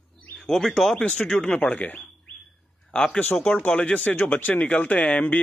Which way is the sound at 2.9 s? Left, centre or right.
Centre.